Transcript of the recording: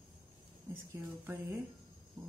इसके ऊपर ये।